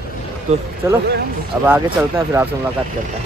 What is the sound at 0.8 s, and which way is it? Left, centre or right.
Speech, centre.